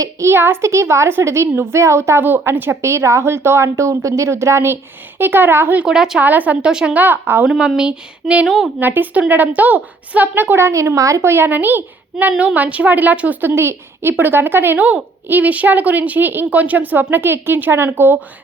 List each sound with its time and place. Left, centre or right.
0.0 s a woman's voice: right
2.2 s a woman's voice: right
2.8 s a woman's voice: right
5.8 s a sound: centre
6.1 s a woman's voice: right
6.7 s a sound: centre
6.9 s a woman's voice: right
7.4 s a sound: centre
8.8 s a woman's voice: right
10.7 s a woman's voice: right
11.3 s a woman's voice: right
12.1 s a sound: centre
12.5 s a woman's voice: centre